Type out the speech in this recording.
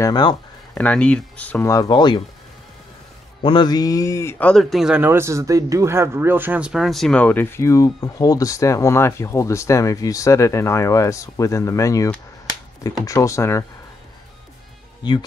Jam out, and I need some loud volume. One of the other things I noticed is that they do have real transparency mode. If you hold the stem, well, not if you hold the stem, if you set it in iOS within the menu, the control center, you